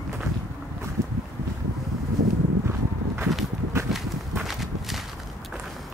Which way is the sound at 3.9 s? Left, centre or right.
Centre.